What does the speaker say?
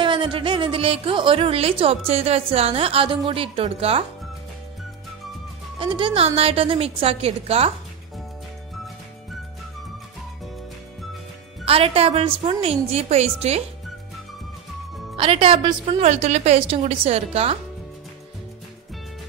വന്നിട്ടുണ്ട്. ഇനി ഇതിലേക്ക് ഒരു ഉള്ളി ചോപ്പ് ചെയ്ത് വെച്ചതാണ്, അതും കൂടി ഇട്ട് കൊടുക്കുക. എന്നിട്ട് നന്നായിട്ടൊന്ന് മിക്സ് ആക്കി എടുക്കുക. അര ടേബിൾ സ്പൂൺ ഇഞ്ചി പേസ്റ്റ്, അര ടേബിൾ സ്പൂൺ വെളുത്തുള്ളി പേസ്റ്റും കൂടി ചേർക്കുക.